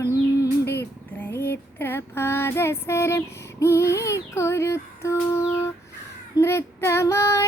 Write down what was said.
കൊണ്ടെത്രയെത്ര പാദസരം നീ കൊരുത്തു. നൃത്തമാ.